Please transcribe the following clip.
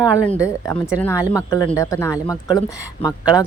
ആളുണ്ട്, അമ്മച്ചന് 4 മക്കളുണ്ട്. അപ്പോൾ 4 മക്കളും മക്കളെ.